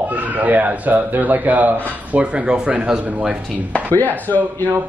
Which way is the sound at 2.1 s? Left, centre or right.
Right.